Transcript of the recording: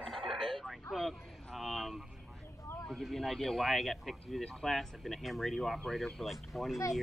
Brian Cook. To give you an idea why I got picked to do this class, I've been a ham radio operator for like 20 years.